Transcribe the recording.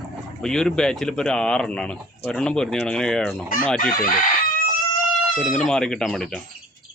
അപ്പോൾ ഈ ഒരു ബാച്ചിൽ ഇപ്പോൾ ഒരു 6 എണ്ണമാണ്. ഒരെണ്ണം പൊരുന്നിയാണ്, അങ്ങനെ 7 എണ്ണം മാറ്റിയിട്ടുണ്ട്. പൊരുന്നിന് മാറി കിട്ടാൻ വേണ്ടിയിട്ടാണ്.